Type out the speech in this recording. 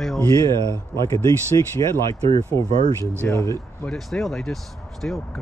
Yeah, like a D6, you had like 3 or 4 versions of it. But it's still, they just still.